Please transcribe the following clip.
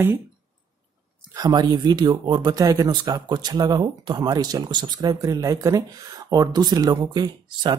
ही। हमारी ये वीडियो और बताया गया नुस्खा आपको अच्छा लगा हो तो हमारे चैनल को सब्सक्राइब करें, लाइक करें और दूसरे लोगों के साथ।